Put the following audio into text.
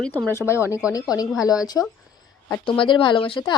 তোমরা সবাই অনেক অনেক অনেক ভালো আছো, আর তোমাদের ভালোবাসাতে।